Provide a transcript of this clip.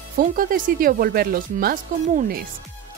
Funko decidió volverlos más comunes.